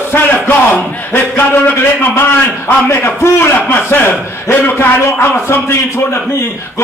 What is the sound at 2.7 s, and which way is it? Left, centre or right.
A man's voice, left.